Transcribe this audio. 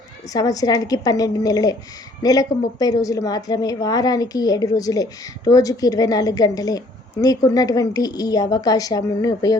సంవత్సరానికి 12 నెలలే, నెలకు 30 రోజులు మాత్రమే, వారానికి 7 రోజులే, రోజుకు 24 గంటలే. నీకున్నటువంటి ఈ అవకాశాన్ని ఉపయోగించుకో.